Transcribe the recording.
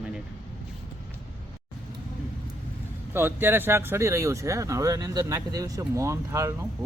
Minute. તો અત્યારે શાક સડી રહ્યું છે અને હવે એની અંદર નાખી દેવું છે મોહનથાળનું.